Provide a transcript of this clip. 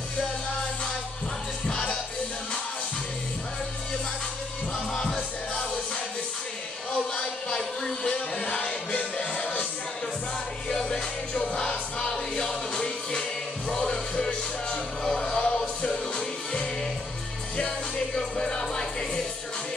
The limelight, I'm just caught up in the mosh pit. Early in my city, my mama said I was heaven sent. Whole life by free will, and I ain't been to heaven. Got the body of an angel, pops Molly on the weekend. Roll the kush up, she blowing O's to the weekend. Young nigga, but I like a hipster.